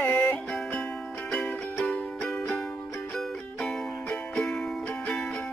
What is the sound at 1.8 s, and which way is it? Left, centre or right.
Music, centre.